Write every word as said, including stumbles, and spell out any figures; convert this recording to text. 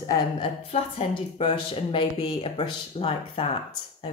Um, a flat-ended brush and maybe a brush like that.